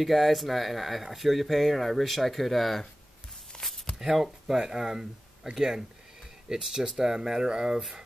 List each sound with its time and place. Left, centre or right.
0.0 s speech: centre
3.5 s a sound: left
4.0 s speech: centre
4.7 s speech: right